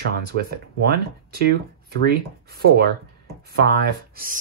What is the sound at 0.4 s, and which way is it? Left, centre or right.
Speech, right.